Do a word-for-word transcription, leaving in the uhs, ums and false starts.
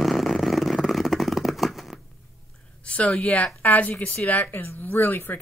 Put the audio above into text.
So yeah, as you can see, that is really freaking